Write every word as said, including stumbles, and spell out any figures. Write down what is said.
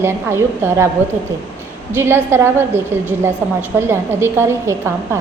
आयुक्त राबवत होते. जिल्हा स्तरावर देखील जिल्हा समाज कल्याण अधिकारी हे काम पाहतात.